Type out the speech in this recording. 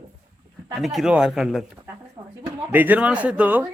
आणि किरो बाहेर काढलं. डेंजर माणूस आहे तो.